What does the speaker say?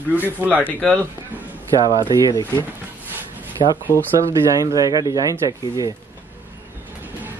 Beautiful article. क्या बात है, ये देखिए क्या खूबसूरत डिजाइन रहेगा, डिजाइन चेक कीजिए।